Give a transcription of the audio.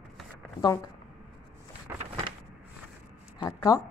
Donc هكا.